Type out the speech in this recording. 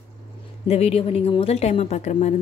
இந்த வீடியோவை நீங்கள் முதல் டைமாக பார்க்குற மாதிரி.